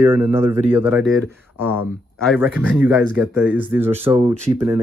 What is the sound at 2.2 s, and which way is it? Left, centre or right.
Speech, centre.